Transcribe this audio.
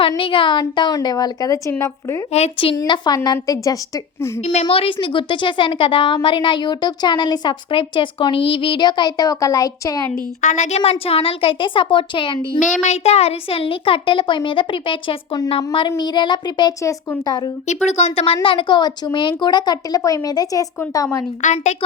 ఫన్నీగా అంటా ఉండేవాళ్ళు కదా చిన్నప్పుడు. ఏ చిన్న ఫన్ అంతే జస్ట్. ఈ మెమోరీస్ ని గుర్తు చేశాను కదా. మరి నా యూట్యూబ్ ఛానల్ ని సబ్స్క్రైబ్ చేసుకొని ఈ వీడియోకి అయితే ఒక లైక్ చేయండి. అలాగే మన ఛానల్ కి అయితే సపోర్ట్ చేయండి. మేమైతే అరిసెల్ని కట్టెల పొయ్యి మీద ప్రిపేర్ చేసుకుంటున్నాం. మరి మీరెలా ప్రిపేర్ చేసుకుంటారు? ఇప్పుడు కొంతమంది అనుకోవచ్చు మేము కూడా కట్టెల పొయ్యి మీదే చేసుకుంటామని. అంటే.